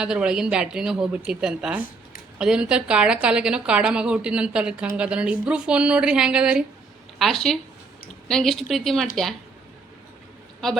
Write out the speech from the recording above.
ಅದ್ರ ಒಳಗಿನ ಬ್ಯಾಟ್ರಿನೂ ಹೋಗ್ಬಿಟ್ಟಿತ್ತಂತ. ಅದೇನಂತಾರೆ, ಕಾಡ ಕಾಲಕ್ಕೇನೋ ಕಾಡ ಮಗ ಹುಟ್ಟಿನಂತಾರೆ, ಹಂಗದ ನೋಡಿ. ಇಬ್ಬರು ಫೋನ್ ನೋಡ್ರಿ ಹೆಂಗದ ರೀ. ಆಶಿ, ನಂಗೆ ಇಷ್ಟು ಪ್ರೀತಿ ಮಾಡ್ತೀಯಾ? ಆ.